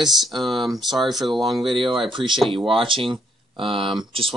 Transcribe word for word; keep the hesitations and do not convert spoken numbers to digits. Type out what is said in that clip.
Um, sorry for the long video. I appreciate you watching. Um, just